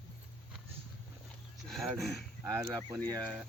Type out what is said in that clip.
आज आपण या.